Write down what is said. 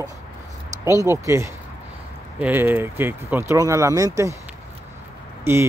Hongos que controlan la mente y